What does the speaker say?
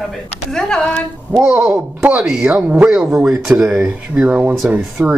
Is that on? Whoa, buddy, I'm way overweight today. Should be around 173.